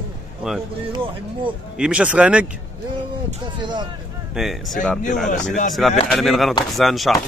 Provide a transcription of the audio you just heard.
I mic as ɣa negg? Iwa, Sidi Ṛebbi. Ih, Sidi Ṛebbi lɛalamin. Sidi Ṛebbi lɛalamin ɣaneɣ d-ixzan, in ca